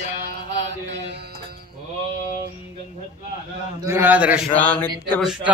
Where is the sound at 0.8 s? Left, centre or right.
Right.